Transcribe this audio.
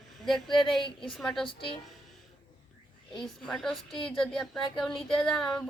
দেখলেন এই স্মার্ট ওয়াচটি। এই স্মার্ট ওয়াচটি যদি আপনারা কেউ নিতে যান, আমার।